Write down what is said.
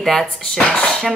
That's Shimmer.